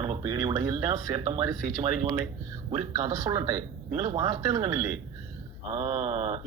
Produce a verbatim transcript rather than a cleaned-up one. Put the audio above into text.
കാണുമ്പോ പേടിയുള്ള എല്ലാ സേട്ടന്മാരും ചേച്ചിമാരും ഇങ്ങ് വന്നേ, ഒരു കഥ സൊല്ലട്ടെ. നിങ്ങൾ വാർത്തയൊന്നും കണ്ടില്ലേ? ആ.